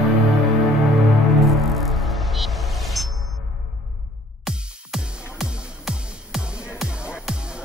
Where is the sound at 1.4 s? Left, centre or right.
Centre.